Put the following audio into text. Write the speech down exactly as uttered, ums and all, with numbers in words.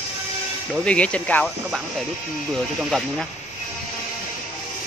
Đối với ghế chân cao ấy, các bạn có thể đút vừa cho trong gầm luôn nhá.